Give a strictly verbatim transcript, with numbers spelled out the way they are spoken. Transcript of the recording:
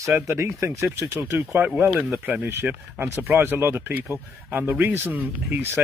Said that he thinks Ipswich will do quite well in the Premiership and surprise a lot of people. And the reason he said.